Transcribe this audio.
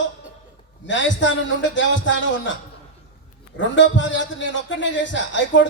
న్యాయస్థానం నుండి దేవస్థానం ఉన్నా. రెండో పాదయాత్ర నేను ఒక్కడనే చేశా. హైకోర్టు.